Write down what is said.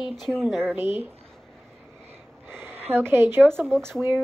Too nerdy. Okay, Joseph looks weird.